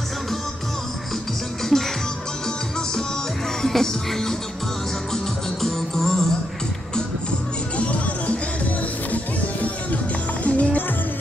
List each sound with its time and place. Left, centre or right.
1.6 s music: centre
3.6 s music: centre
7.7 s music: left